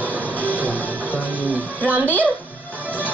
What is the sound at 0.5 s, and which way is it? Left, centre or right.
Music, left.